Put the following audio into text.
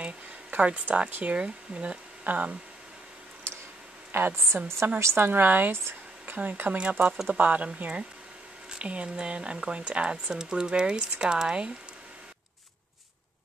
Cardstock here. I'm going to add some Summer Sunrise kind of coming up off of the bottom here. And then I'm going to add some Blueberry Sky.